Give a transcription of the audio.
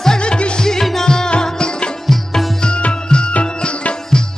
زړګي شینه.